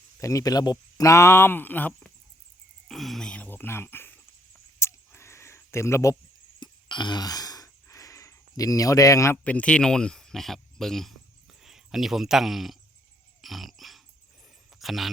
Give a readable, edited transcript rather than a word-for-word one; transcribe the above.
แปลงนี้เป็นระบบน้ำนะครับ นี่ระบบน้ำ เต็มระบบ ดินเหนียวแดงนะครับ เป็นที่นูนนะครับเบิง อันนี้ผมตั้ง ขนาน